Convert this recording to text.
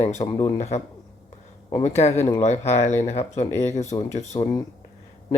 หน่งสมดุลนะครับ โอเมก้าคือ 100 พายเลยนะครับ ส่วน A คือ 0.01